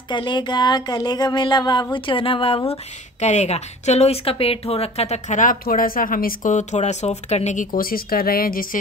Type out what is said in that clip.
करेगा करेगा मेरा बाबू, चोना बाबू करेगा। चलो इसका पेट हो रखा था खराब थोड़ा सा, हम इसको थोड़ा सॉफ्ट करने की कोशिश कर रहे हैं जिससे।